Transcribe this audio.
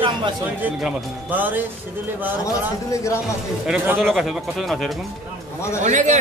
গ্রামবাসী। বাউরি, সিধুলি বাউরি। সিধুলি গ্রামবাসী। এরকম কত লোক আছে বা কতজন আছে এরকম? অনেকে।